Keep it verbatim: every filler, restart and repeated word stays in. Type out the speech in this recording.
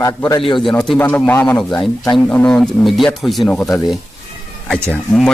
আকবর আলী যেন অতি মানব মহামানব যাইন, তাই মিডিয়াত হয়েছে ন কথা যে। আচ্ছা।